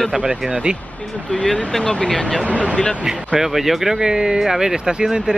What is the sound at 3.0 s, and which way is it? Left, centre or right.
Speech, centre.